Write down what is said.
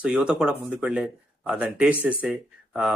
So యువత కూడా ముందుకు వెళ్ళే దాన్ని టేస్ట్ చేస్తే.